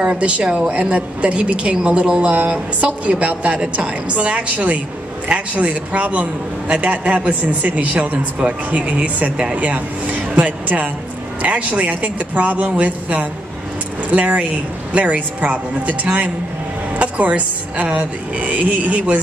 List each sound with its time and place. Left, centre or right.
0.0 s a woman's voice: right